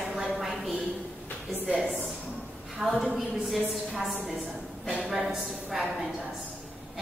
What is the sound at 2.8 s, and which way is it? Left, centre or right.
Speech, centre.